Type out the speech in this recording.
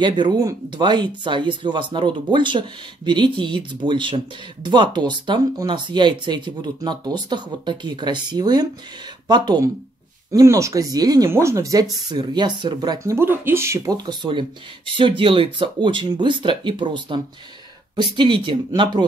Я беру 2 яйца. Если у вас народу больше, берите яиц больше. 2 тоста. У нас яйца эти будут на тостах. Вот такие красивые. Потом немножко зелени. Можно взять сыр. Я сыр брать не буду. И щепотка соли. Все делается очень быстро и просто. Постелите на противень.